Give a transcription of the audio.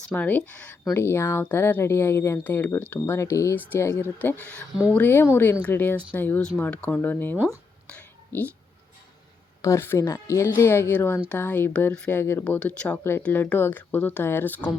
ಮಾಡಿ ನೋಡಿ ಯಾವ ಥರ ರೆಡಿಯಾಗಿದೆ ಅಂತ ಹೇಳ್ಬಿಟ್ಟು ತುಂಬಾ ಟೇಸ್ಟಿಯಾಗಿರುತ್ತೆ. ಮೂರೇ ಮೂರು ಇಂಗ್ರೀಡಿಯೆಂಟ್ಸ್ನ ಯೂಸ್ ಮಾಡಿಕೊಂಡು ನೀವು ಈ ಬರ್ಫಿನ, ಹೆಲ್ದಿಯಾಗಿರುವಂತಹ ಈ ಬರ್ಫಿ ಆಗಿರ್ಬೋದು, ಚಾಕ್ಲೇಟ್ ಲಡ್ಡು ಆಗಿರ್ಬೋದು ತಯಾರಿಸ್ಕೊಬೋದು.